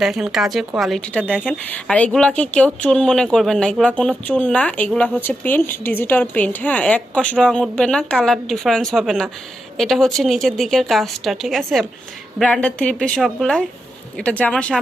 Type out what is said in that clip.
দেখেন কাজের কোয়ালিটিটা দেখেন। আর এগুলাকে কেউ চুন মনে করবেন না, এগুলা কোনো চুন না, এগুলা হচ্ছে print, digital print. হ্যাঁ, এক কষ রং উঠবে না, কালার ডিফারেন্স হবে না। এটা হচ্ছে নিচের দিকের কাজটা, ঠিক আছে? ব্র্যান্ডের থ্রি পিস সবগুলাই। এটা জামা।